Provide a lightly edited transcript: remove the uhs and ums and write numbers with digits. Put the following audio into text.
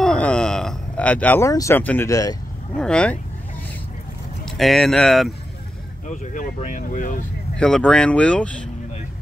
I learned something today. All right. And those are Hillebrand wheels. Hillebrand wheels. And they